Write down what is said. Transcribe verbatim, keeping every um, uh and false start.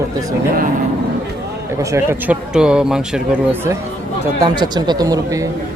করতেছে উনি। এপাশে একটা ছোট্ট মাংসের গরু আছে, তার দাম চাচ্ছেন কত মুরব্বী?